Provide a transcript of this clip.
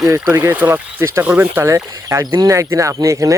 তরিকায় চলার চেষ্টা করবেন, তাহলে একদিন না একদিন আপনি এখানে।